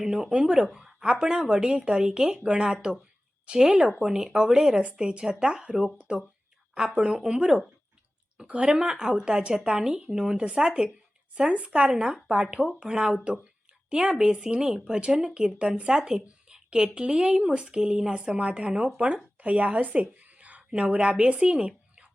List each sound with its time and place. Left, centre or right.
0.0 s a woman's voice: centre
8.6 s speech: centre